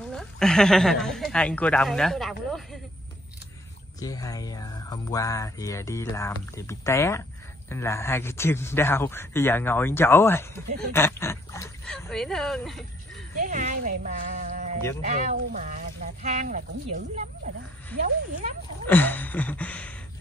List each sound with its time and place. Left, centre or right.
0.1 s speech: centre
4.0 s speech: centre
13.4 s speech: right
18.9 s speech: centre